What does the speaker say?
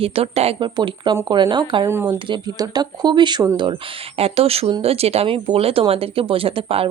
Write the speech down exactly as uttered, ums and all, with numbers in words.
ভিতরটা একবার পরিক্রম করে নাও, কারণ মন্দিরের ভিতরটা খুবই সুন্দর, এত সুন্দর যেটা আমি বলে তোমাদেরকে বোঝাতে পারবো।